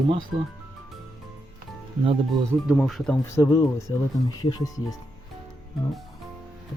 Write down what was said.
Масло. Надо було злити, думав, що там все вилилося, але там ще щось є. Ну,